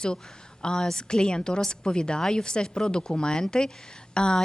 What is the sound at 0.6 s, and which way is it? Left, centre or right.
Speech, centre.